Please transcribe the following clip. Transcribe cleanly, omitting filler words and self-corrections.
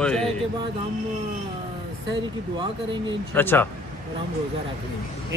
चाय के बाद हम सहरी की दुआ करेंगे इंशाअल्लाह। अच्छा। और हम रोज़ा रख लेंगे।